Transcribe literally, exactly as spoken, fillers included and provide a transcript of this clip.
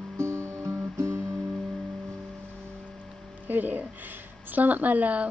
Itu dia. Selamat malam.